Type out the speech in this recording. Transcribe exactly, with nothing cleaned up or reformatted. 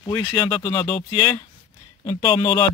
Pui și i-am dat în adopție. În toamnă au luat.